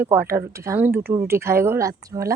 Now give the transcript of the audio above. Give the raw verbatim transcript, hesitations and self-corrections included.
কটা রুটি খাই? আমি দুটো রুটি খাই গো রাত্রিবেলা।